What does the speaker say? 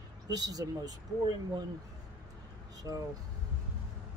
This is the most boring one, so.